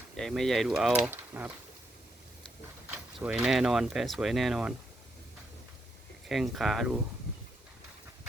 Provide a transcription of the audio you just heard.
ใหญ่ไม่ใหญ่ดูเอานะครับ สวยแน่นอนแพะสวยแน่นอน แข้งขาดู